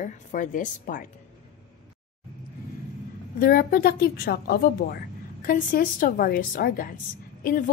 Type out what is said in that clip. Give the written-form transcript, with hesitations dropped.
For this part. The reproductive tract of a boar consists of various organs involved.